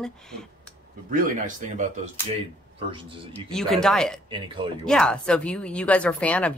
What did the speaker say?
The really nice thing about those jade versions is that you can dye it any color you want. Yeah, so if you guys are a fan of